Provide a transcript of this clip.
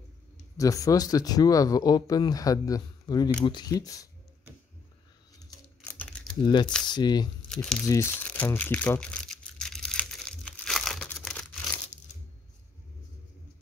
The first two I've opened had really good hits. Let's see if this can keep up.